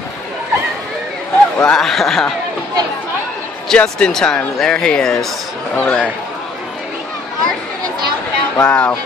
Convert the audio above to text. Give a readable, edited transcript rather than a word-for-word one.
Wow. Just in time. There he is, over there. Wow.